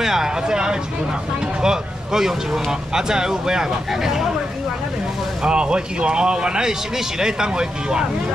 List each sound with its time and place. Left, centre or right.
0.0 s speech: centre
5.4 s speech: right